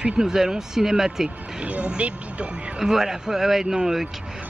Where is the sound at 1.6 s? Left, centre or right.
Right.